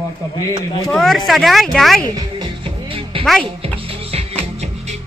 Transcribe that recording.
Bene, molto Forza, dai, dai. Vai.